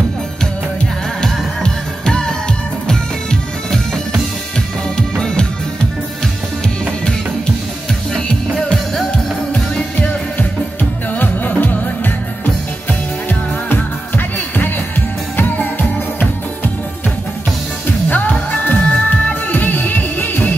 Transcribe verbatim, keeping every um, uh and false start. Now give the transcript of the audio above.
거라. 몸부림 치며 울며 떠난 사람. 다리 다리.